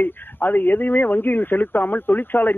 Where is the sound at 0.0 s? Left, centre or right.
Left.